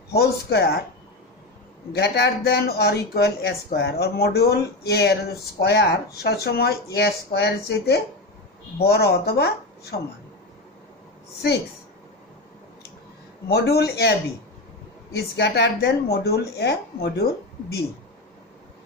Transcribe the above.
Whole square greater than or equal a square, or module এ এর square সবসময় এ square চাইতে বড় অথবা সমান। 6, module a b is greater than module a module b.